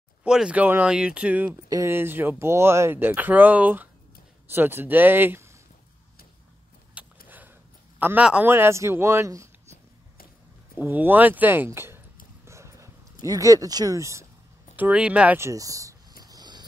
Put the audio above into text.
What is going on, YouTube? It is your boy, The Crow. So today, I want to ask you one thing. You get to choose 3 matches.